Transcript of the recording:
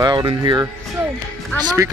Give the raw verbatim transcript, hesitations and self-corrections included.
Loud in here. So, I'm Speak.